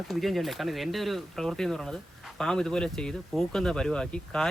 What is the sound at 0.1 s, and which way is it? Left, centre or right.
Speech, centre.